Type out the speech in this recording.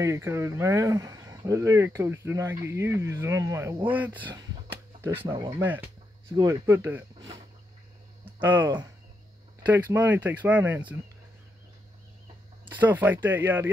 Area codes, man. Those area codes do not get used. And I'm like, what? That's not what I meant. So go ahead and put that. Takes money, takes financing. Stuff like that, yada.